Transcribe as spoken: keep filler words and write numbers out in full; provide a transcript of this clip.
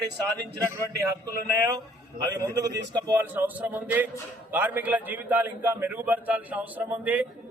సాధించినటువంటి హక్కులు ఉన్నాయో అవి ముందుకు తీసుకుపోవాల్సిన అవసరం ఉంది. కార్మికుల జీవితాలు ఇంకా మెరుగుపరచాల్సిన అవసరం ఉంది.